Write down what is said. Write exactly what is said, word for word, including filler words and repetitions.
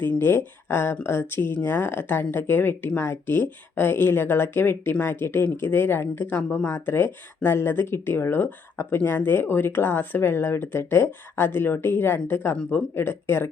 ഇതിന്റെ ചീഞ്ഞ തണ്ടൊക്കെ വെട്ടി മാറ്റി, ഇലകളൊക്കെ വെട്ടി മാറ്റിയിട്ട് എനിക്കിത് രണ്ട് കമ്പ് മാത്രമേ നല്ലത് കിട്ടിയുള്ളൂ. അപ്പോൾ ഞാൻ ദേ ഒരു ഗ്ലാസ് വെള്ളം എടുത്തിട്ട് അതിലോട്ട് ഈ രണ്ട് കമ്പും ഇട ഇറക്കി.